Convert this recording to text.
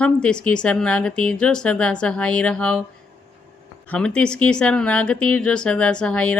हम तिस की सरनागति जो सदा सहाई। रहाउ। हम तिस की सरनागति जो सदा सहाई।